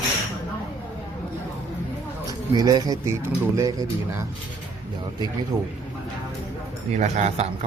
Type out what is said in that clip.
มีเลขให้ติ๊กต้องดูเลขให้ดีนะ เดี๋ยวติ๊กไม่ถูก นี่ราคา